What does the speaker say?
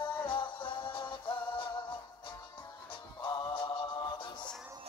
La fête. Bras dessus.